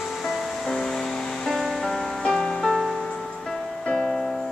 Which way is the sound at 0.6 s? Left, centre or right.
Centre.